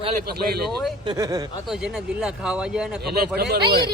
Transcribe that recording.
ખાલી પછી લઈ લેજે. આ તો જેને દિલના ઘા વાગ્યા એને ખબર પડે. ખબર હોય.